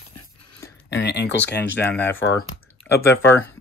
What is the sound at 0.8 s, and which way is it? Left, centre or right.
Speech, left.